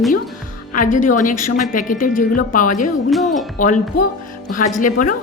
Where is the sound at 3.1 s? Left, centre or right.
Centre.